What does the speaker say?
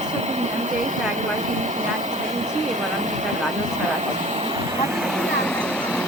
সাথে নিরামিষ, এই তো এক বালতি পেঁয়াজ ছাড়িয়েছি, এবার আমি এটা গাজর ছাড়াচ্ছি।